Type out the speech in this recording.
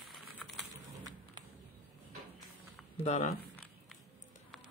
দ্বারা।